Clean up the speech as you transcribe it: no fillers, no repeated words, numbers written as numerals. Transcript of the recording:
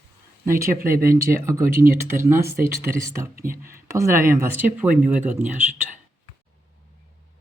Najcieplej będzie o godzinie 14, 4 stopnie. Pozdrawiam Was ciepło i miłego dnia życzę.